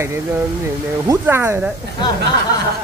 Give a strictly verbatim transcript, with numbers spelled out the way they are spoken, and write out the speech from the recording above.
Để, để, để hút ra rồi đấy.